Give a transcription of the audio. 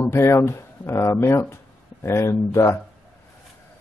Pound mount, and